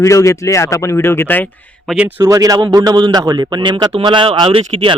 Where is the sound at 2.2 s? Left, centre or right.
Right.